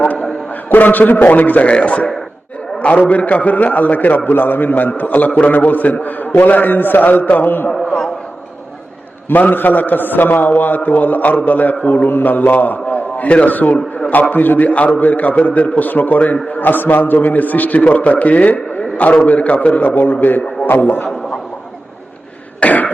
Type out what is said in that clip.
কোরআন শরীফ অনেক জায়গায় আছে। আরবের কাফেররা আল্লাহকে রাব্বুল আলামিন মানত। আল্লাহ কোরআনে বলছেন, ওয়ালা ইন সাআলতাহুম মান খালাকাস সামাওয়াতি ওয়াল আরদা লায়াকুলুন্না আল্লাহ। হে রাসূল, আপনি যদি আরবের কাফেরদের প্রশ্ন করেন আসমান জমিনের সৃষ্টিকর্তা কে, আরবের কাফেররা বলবে আল্লাহ।